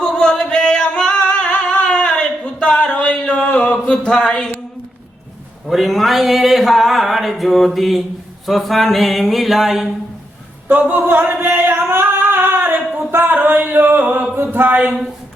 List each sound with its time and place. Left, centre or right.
0.2 s singing: centre
4.3 s a woman's voice: centre
5.6 s a sound: centre
10.7 s singing: right